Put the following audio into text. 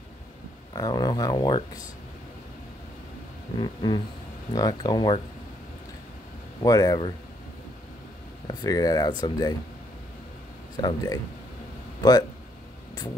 I don't know how it works. Not gonna work. Whatever. I'll figure that out someday. Someday. But for